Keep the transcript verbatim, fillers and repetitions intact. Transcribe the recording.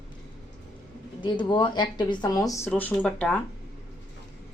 দিয়ে দেবো এক টেবিল চামচ রসুন বাটা।